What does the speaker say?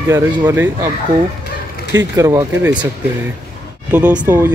Garage वाले आपको ठीक करवा के दे सकते हैं। तो दोस्तों।